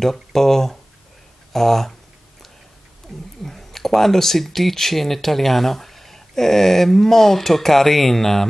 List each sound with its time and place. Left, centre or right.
0.0 s speech: centre
3.1 s speech: centre